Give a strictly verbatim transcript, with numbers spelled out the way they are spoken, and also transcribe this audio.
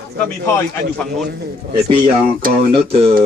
ก็มีท่ออีกอันอยู่ฝั่งนู้น Epi yang kau no te.